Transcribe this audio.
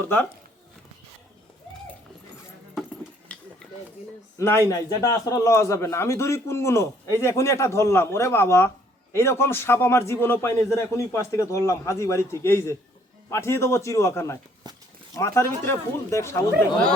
খবরদার। নাই নাই, যেটা আসলে লওয়া যাবে না। আমি ধরি কোনগুলো, এই যে এখনই একটা ধরলাম, ওরে বাবা, এইরকম সাপ আমার জীবনও পাইনি, যেটা এখনই পাশ থেকে ধরলাম হাজি বাড়ি থেকে। এই যে পাঠিয়ে দেবো চিড়িয়াখানায়, মাথার ভিতরে ফুল, দেখ সাহস দেখ।